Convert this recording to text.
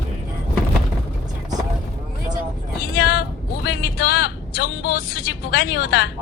인역 500m 앞 정보 수집 구간이오다.